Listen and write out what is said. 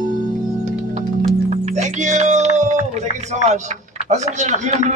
Thank you. Thank you so much. Rasa macam nak minum dulu.